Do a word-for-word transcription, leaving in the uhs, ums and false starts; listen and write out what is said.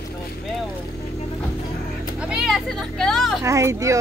Los veo. Amiga, se nos quedó. Ay, Dios.